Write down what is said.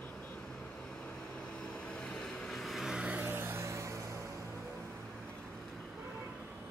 (no speech)